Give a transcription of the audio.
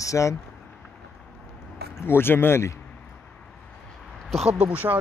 الإنسان وجماله. تخضب شعري.